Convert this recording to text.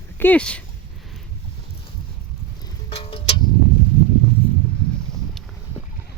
Киш.